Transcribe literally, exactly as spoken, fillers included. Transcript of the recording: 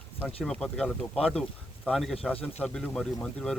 సంక్షేమ పథకాలతో పాటు స్థానిక శాసనసభ్యులు మరియు మంత్రివర్యులు.